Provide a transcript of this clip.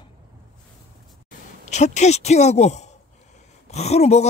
첫 캐스팅하고 바로 뭐가.